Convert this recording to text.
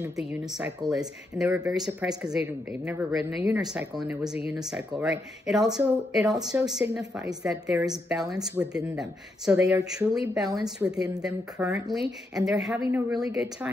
Of the unicycle is, and they were very surprised because they've never ridden a unicycle, and it was a unicycle, right? It also signifies that there is balance within them. So they are truly balanced within them currently, and they're having a really good time.